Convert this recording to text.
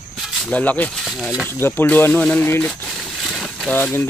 Lalaki. Halos gapuluan ng lilik. Pag hindi